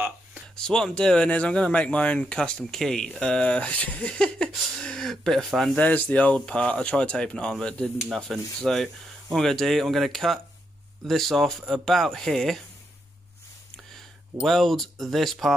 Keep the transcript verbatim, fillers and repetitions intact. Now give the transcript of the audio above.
So what I'm doing is I'm gonna make my own custom key. Uh, bit of fun. There's the old part. I tried taping it on, but it did nothing. So what I'm gonna do, I'm gonna cut this off about here, weld this part.